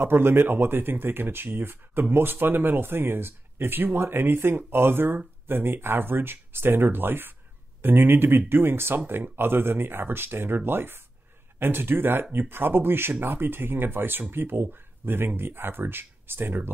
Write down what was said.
Upper limit on what they think they can achieve. The most fundamental thing is, if you want anything other than the average standard life, then you need to be doing something other than the average standard life. And to do that, you probably should not be taking advice from people living the average standard life.